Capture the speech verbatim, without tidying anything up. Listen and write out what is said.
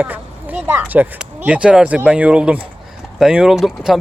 Bir daha. Çak. Yeter artık, ben yoruldum. Ben yoruldum. Tam.